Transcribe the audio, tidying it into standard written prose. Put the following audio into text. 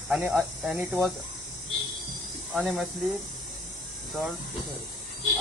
आनी and it was unanimously solved.